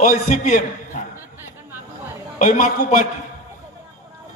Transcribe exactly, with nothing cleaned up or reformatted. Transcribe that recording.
ওই সিপিএম, ওই মাকু পার্টি।